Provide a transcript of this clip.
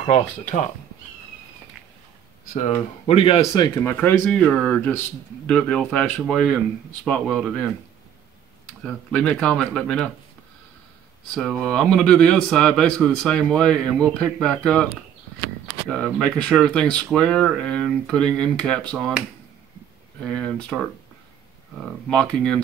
Across the top. So what do you guys think? Am I crazy or just do it the old-fashioned way and spot weld it in? So leave me a comment, let me know. So I'm going to do the other side basically the same way, and we'll pick back up, making sure everything's square and putting end caps on and start mocking in.